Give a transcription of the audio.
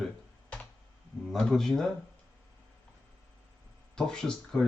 Na godzinę. To wszystko.